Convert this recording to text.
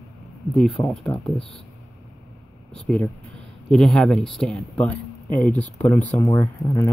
Default about this speeder. He didn't have any stand, but hey, just put him somewhere. I don't know.